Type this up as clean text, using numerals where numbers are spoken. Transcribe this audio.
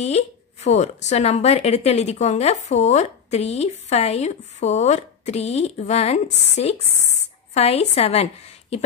4. So number எடுத்து எழுதிக்கோங்க. 4 3 5 4 3 1 6 5 7. இப்போ